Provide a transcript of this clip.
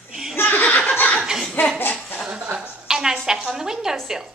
And I sat on the windowsill.